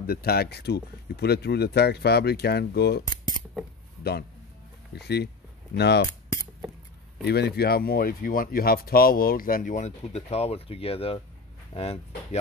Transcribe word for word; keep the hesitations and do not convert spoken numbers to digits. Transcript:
The tags too. You put it through the tag fabric and go done. You see? Now, even if you have more, if you want, you have towels and you want to put the towels together, and you